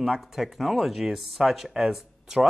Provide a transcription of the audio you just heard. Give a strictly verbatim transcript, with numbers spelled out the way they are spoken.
N O C technologies such as